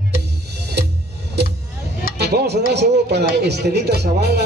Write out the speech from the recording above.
Vamos a dar un saludo para Estelita Zavala.